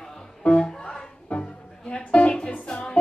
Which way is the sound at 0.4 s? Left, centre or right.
Left.